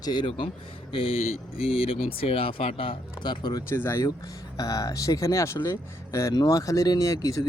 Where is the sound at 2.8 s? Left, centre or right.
Left.